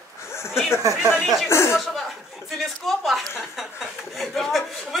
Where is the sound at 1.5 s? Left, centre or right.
Left.